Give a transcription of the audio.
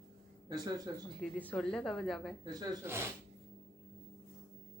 এসো এসো এসো। দিদি সরলে তবে যাবে। এসো এসো।